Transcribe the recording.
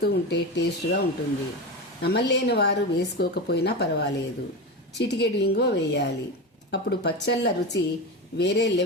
ఉంటే టేస్ట్గా ఉంటుంది. నమలలేని వారు వేసుకోకపోయినా పర్వాలేదు. చిటికెడు ఇంగువ వేయాలి. అప్పుడు పచ్చళ్ళ రుచి వేరే.